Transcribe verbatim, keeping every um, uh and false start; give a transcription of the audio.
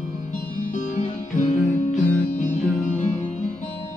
Do do do do.